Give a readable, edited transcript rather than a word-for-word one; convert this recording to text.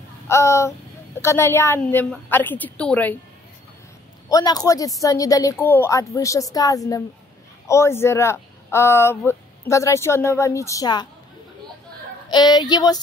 Колониальным архитектурой. Он находится недалеко от вышесказанного озера Возвращенного меча. Его